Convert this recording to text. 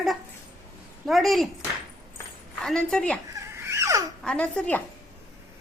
ನೋಡು, ನೋಡಿ ಇಲ್ಲಿ. ಅನಸೂರ್ಯ, ಅನಸೂರ್ಯ.